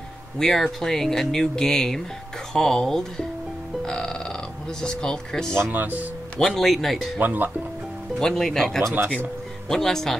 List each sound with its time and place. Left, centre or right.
0.4 s speech: centre
5.7 s speech: right
6.4 s speech: centre
7.2 s speech: right
8.2 s speech: centre